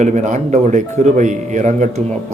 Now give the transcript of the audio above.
மேலும் என் ஆண்டவருடைய கிருபை இறங்கட்டும் அப்பா.